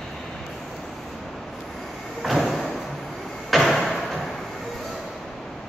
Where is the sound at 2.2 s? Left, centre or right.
Centre.